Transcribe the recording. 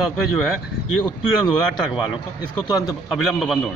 पे जो है ये उत्पीड़न हो रहा है ट्रक वालों का, इसको तुरंत अविलंब बंद होना।